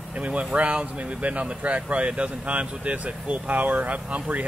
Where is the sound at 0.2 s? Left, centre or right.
Right.